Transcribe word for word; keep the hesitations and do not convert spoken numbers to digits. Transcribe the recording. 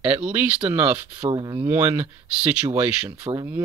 At least enough for one situation, for one.